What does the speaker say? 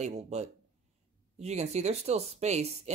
Labeled, but as you can see, there's still space.